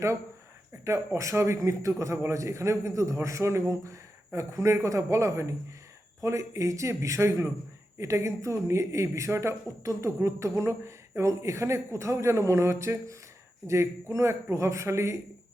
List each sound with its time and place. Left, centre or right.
0.9 s a man's voice: right